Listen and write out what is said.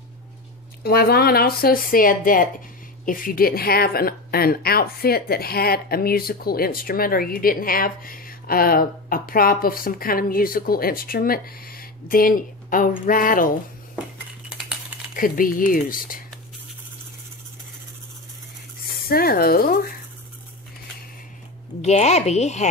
Wyvonne also said that if you didn't have an outfit that had a musical instrument, or you didn't have a prop of some kind of musical instrument, then a rattle could be used. So, Gabby